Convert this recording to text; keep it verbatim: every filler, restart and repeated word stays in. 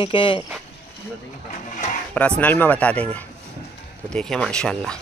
के पर्सनल में बता देंगे। तो देखिए माशाल्लाह।